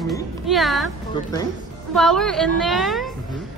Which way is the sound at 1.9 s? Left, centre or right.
Centre.